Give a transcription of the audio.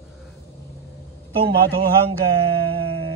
東馬土坑嘅。